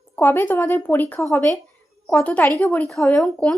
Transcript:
কবে তোমাদের পরীক্ষা হবে, কত তারিখে পরীক্ষা হবে এবং কোন